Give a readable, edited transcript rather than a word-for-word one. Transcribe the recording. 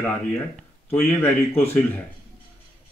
आ रही है, तो ये वेरिकोसिल है।